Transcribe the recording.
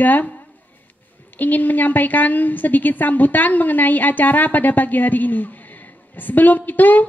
Ingin menyampaikan sedikit sambutan mengenai acara pada pagi hari ini. Sebelum itu,